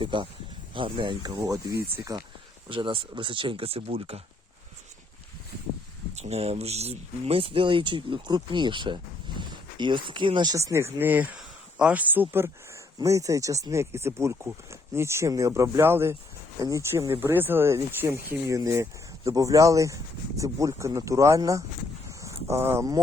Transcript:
Яка гарненька, о, дивіться, яка вже у нас височенька цибулька. Ми садили її чуть крупніше. І ось такий наш часник не аж супер. Ми цей часник і цибульку нічим не обробляли, нічим не бризгали, нічим хімію не додавали. Цибулька натуральна.